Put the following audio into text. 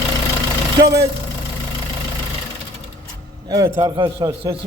Evet. Evet arkadaşlar, sesi.